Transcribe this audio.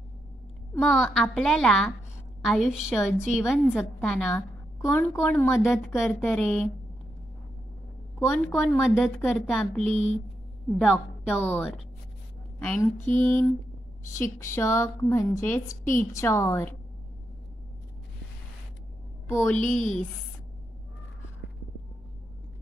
मग आपल्याला आयुष्य जीवन जगताना कोण कोण मदत करतं रे? कोण कोण मदत करतं आपली? डॉक्टर, आणखीन शिक्षक म्हणजेच टीचर, पोलीस.